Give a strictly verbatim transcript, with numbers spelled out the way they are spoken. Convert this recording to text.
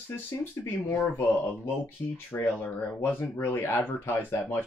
This seems to be more of a, a low-key trailer. It wasn't really advertised that much.